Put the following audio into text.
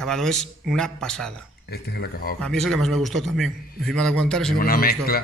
Acabado es una pasada. Este es el acabado. A mí es el que más me gustó también. Encima de aguantar es el que una más me gustó. Mezcla.